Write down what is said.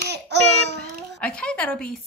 Beep. Okay, that'll be